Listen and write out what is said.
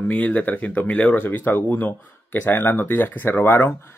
De 300.000 euros. He visto alguno que salen las noticias que se robaron.